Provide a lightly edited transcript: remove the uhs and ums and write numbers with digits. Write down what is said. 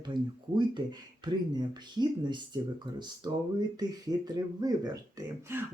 Панікуйте, при необхідності використовуйте хитрі виверти.